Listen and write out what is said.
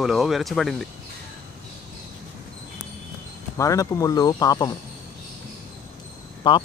విరచబడింది. మరణపు ముల్లు పాపము. పాప.